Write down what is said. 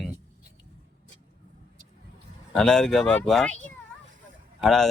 நல்லா இருக்கா பாப்பா? அடா.